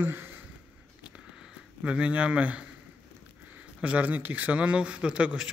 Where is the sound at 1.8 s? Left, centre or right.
Centre.